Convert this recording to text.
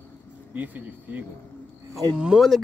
Bife de fígado. Almôndega.